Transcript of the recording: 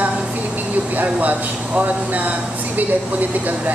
Ng Philippine UPR Watch on civil and political rights.